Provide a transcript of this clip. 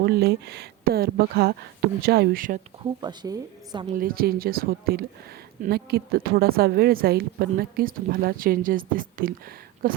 बोलले तर बघा, तुमच्या आयुष्यात खूप असे चांगले चेंजेस होतील. नक्की थोडासा वेळ जाईल, पण नक्कीच तुम्हाला चेंजेस दिसतील. कसं?